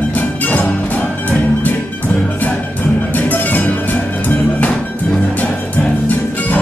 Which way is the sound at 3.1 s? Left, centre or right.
Left.